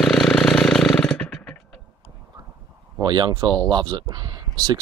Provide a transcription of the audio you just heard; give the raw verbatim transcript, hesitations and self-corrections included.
My young fella loves it. Six.